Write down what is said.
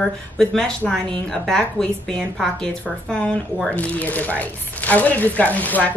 With mesh lining, a back waistband pockets for a phone or a media device. I would have just gotten these black.